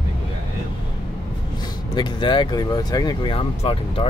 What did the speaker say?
Technically, I am. Exactly, bro. Technically, I'm fucking dark.